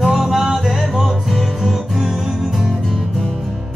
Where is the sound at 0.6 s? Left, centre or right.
Centre.